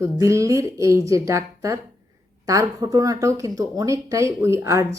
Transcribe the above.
তো দিল্লির এই যে ডাক্তার, তার ঘটনাটাও কিন্তু অনেকটাই ওই আরজি।